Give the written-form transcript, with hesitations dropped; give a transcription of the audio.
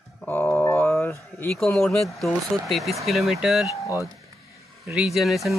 और eco mode में 233 kilometre और रीजनरेशन।